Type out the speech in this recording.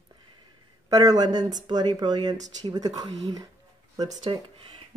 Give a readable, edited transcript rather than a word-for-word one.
Butter London's Bloody Brilliant Tea with the Queen lipstick.